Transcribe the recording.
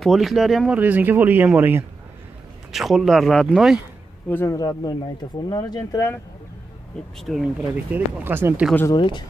Poliklari ham bor, rezinka poligi ham bor ekan. Чехол lar родной, o'zini родной magnitofonlari Gentrani. 74 ming пробег dedik. Orqasini ham bitta ko'rsatib o'taylik.